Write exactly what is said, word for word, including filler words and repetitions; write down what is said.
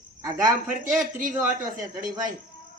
આ ગામ ફરતે ત્રીજો આટો છે તળીભાઈ.